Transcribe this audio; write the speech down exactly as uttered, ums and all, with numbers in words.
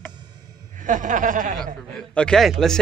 Just do that for a bit. Okay, let's